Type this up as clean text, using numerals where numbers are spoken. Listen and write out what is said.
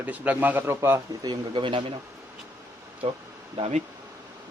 This vlog mga katropa, ito yung gagawin namin, oh. Ito, dami.